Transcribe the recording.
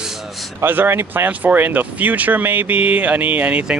Are there any plans for it in the future, maybe? Anything?